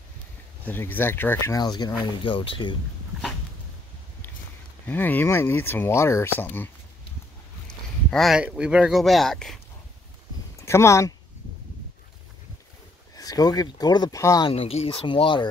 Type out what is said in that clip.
The exact direction I was getting ready to go to. Yeah, you might need some water or something. All right, we better go back. Come on. Let's go to the pond and get you some water.